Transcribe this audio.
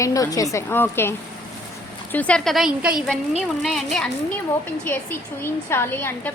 రెండు వచ్చేసాయి. ఓకే, చూసారు కదా, ఇంకా ఇవన్నీ ఉన్నాయండి. అన్నీ ఓపెన్ చేసి చూపించాలి అంటే.